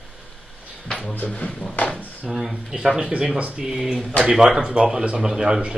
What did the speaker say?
19.501. Ich habe nicht gesehen, was die AG Wahlkampf überhaupt alles an Material bestellt.